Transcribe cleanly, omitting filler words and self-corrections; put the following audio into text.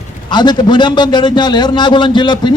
അത് മുനമ്പം കഴിഞ്ഞാൽ എറണാകുളം ജില്ല.